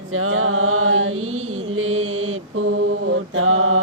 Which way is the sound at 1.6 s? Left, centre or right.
Right.